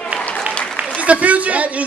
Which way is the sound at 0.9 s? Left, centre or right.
Right.